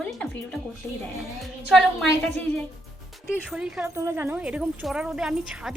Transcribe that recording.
বলে না ভিডিওটা করতেই দেয় না। চলো মায়ের কাছেই যাই। শরীর খারাপ তোমরা জানো, এরকম চড়া রোদে আমি ছাদে।